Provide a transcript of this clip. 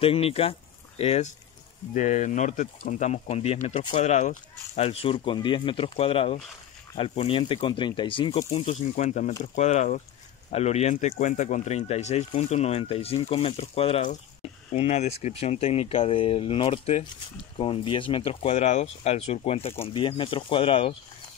Técnica es de norte contamos con 10 metros cuadrados, al sur con 10 metros cuadrados, al poniente con 35.50 metros cuadrados, al oriente cuenta con 36.95 metros cuadrados. Una descripción técnica del norte con 10 metros cuadrados, al sur cuenta con 10 metros cuadrados.